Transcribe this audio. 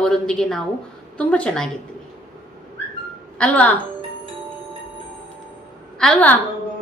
ಅವರೊಂದಿಗೆ ನಾವು ತುಂಬ ಚೆನ್ನಾಗಿದ್ದೀವಿ ಅಲ್ವಾ? ಅಲ್ವಾ?